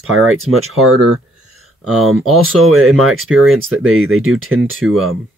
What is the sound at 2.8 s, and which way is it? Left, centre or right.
Speech, centre.